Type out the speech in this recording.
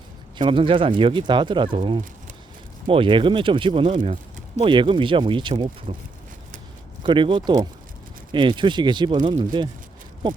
현금성 자산 2억 있다 하더라도 뭐 예금에 좀 집어넣으면 뭐 예금 이자 뭐 2.5%, 그리고 또 주식에 집어넣는데 뭐.